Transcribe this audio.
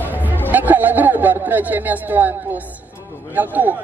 Nikola Grubar, treće mjesto AM+. Jel tu?